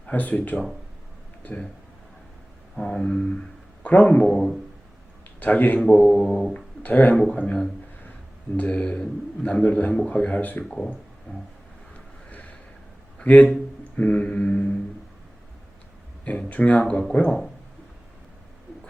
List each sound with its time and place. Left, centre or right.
0.1 s a man's voice: left
2.7 s mantra: centre
3.8 s a man's voice: left
4.2 s mantra: centre
5.4 s a man's voice: left
5.8 s mantra: centre
6.5 s a man's voice: left
10.6 s mantra: centre
13.1 s a man's voice: left
13.9 s mantra: left
16.2 s a man's voice: left
16.9 s mantra: centre